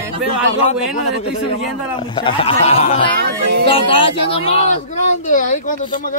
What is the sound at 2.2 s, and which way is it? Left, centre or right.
Speech, centre.